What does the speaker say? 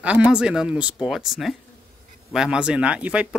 Armazenando nos potes, né? Vai armazenar e vai